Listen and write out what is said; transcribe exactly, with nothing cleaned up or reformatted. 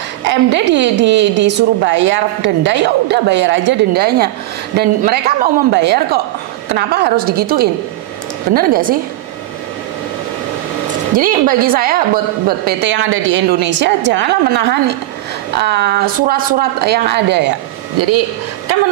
M D di, di, disuruh bayar denda, ya udah bayar aja dendanya. Dan mereka mau membayar kok. Kenapa harus digituin? Bener nggak sih? Jadi bagi saya buat, buat P T yang ada di Indonesia, janganlah menahan uh, surat-surat yang ada ya. Jadi kan.